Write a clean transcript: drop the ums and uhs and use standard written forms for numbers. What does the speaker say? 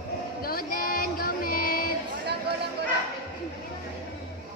Go Den, go Meds! Go lang, go lang, go lang.